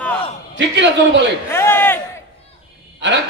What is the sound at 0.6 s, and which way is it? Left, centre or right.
Speech, right.